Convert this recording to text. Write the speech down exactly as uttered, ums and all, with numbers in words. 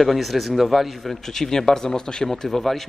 Nie zrezygnowaliśmy, wręcz przeciwnie, bardzo mocno się motywowaliśmy.